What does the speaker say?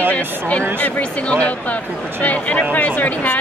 This in every single notebook, but Enterprise already has.